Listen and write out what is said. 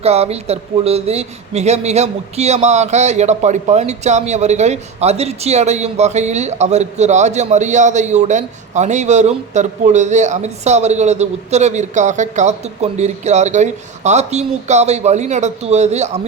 அதிமுகவில் தற்பொழுது மிக மிக முக்கியமாக எடப்பாடி பழனிசாமி அவர்கள் அதிர்ச்சி அடையும் வகையில் அவருக்கு ராஜ மரியாதையுடன் அனைவரும் தற்பொழுது அமித்ஷா அவர்களது உத்தரவிற்காக காத்து கொண்டிருக்கிறார்கள். அதிமுகவை வழிநடத்துவது.